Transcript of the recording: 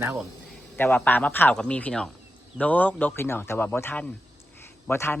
นะครับผม แต่ว่าป่ามะพร้าวก็มีพี่น้อง ดกดกพี่น้อง แต่ว่าบ่ทัน บ่ทัน